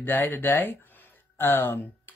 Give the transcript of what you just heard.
Day today.